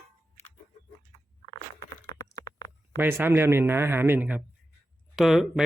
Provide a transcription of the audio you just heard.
ใบสามเหลี่ยมนี่หนา 5 มิลครับ ตัวใบ